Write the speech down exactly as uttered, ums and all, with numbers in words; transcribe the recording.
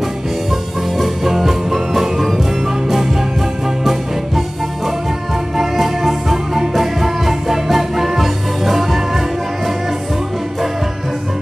Non ha nessun interesse per me, non ha nessun interesse.